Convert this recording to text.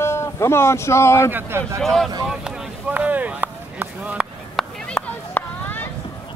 Come on, Sean. I got that. That's okay. Here we go, Sean.